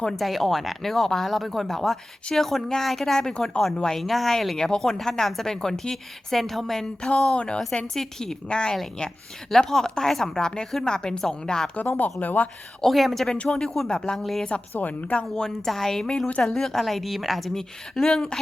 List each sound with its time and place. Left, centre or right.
0.0 s a woman's voice: centre
11.9 s speech: left
12.8 s speech: centre
13.3 s a woman's voice: centre
14.2 s speech: centre
14.7 s a woman's voice: left; by 18.3 s centre